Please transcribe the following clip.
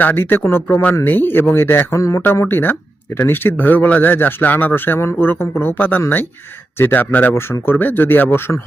স্টাডিতে কোনো প্রমাণ নেই এবং এটা এখন মোটামুটি না, এটা নিশ্চিতভাবে বলা যায় যে আসলে আনারসে এমন ওরকম কোনো উপাদান নাই যেটা আপনার অ্যাবর্শন করবে। যদি অ্যাবর্শন